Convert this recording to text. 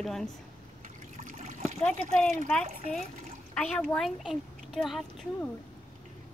Ones. You have to put it in boxes. I have one and you have two.